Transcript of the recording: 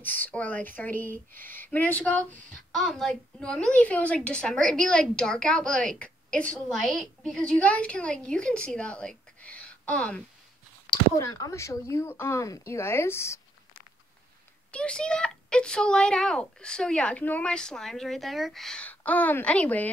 Or like 30 minutes ago. Like normally if it was like December, it'd be like dark out, but like it's light because you guys can like, you can see that like, hold on, I'm gonna show you, you guys. Do you see that? It's so light out. So yeah, ignore my slimes right there. Anyway.